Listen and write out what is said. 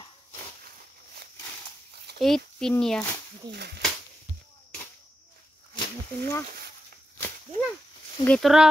8 pinya. Hindi. Pinya. Di na. Gitu ra.